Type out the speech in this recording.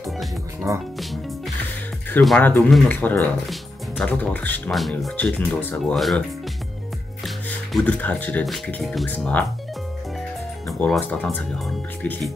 Хийх болно. Тэгэхээр манайд өмнө нь болохоор залуу тоглогчд маань хичээл нь дуусаагүй орой өдөр таарж ирээд бэлтгэл хийдэг байсан баа. 3-аас 7 цагийн хооронд бэлтгэл.